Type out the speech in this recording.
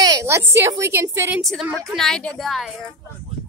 Okay, let's see if we can fit into the Mercanida.